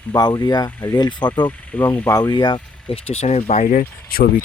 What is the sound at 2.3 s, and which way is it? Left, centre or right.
Speech, left.